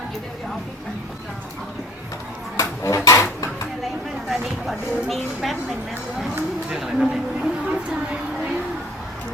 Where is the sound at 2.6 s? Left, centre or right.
Left.